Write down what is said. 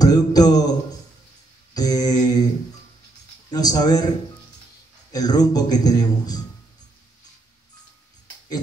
Producto de no saber el rumbo que tenemos.